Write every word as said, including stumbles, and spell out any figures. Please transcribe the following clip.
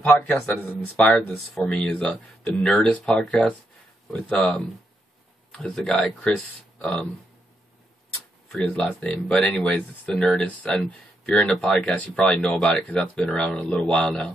Podcast that has inspired this for me is uh, the Nerdist podcast with um, is the guy Chris, um, I forget his last name, but anyways, it's the Nerdist, and if you're into podcasts, you probably know about it because that's been around a little while now.